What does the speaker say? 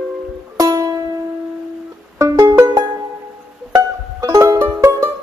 (no speech)